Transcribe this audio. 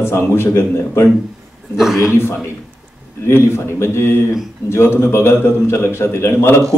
सांगू शकत नाही, पण really funny, really funny. म्हणजे जेव्हा तुम्ही बघाल तेव्हा तुमच्या लक्षात येईल आणि मला खूप.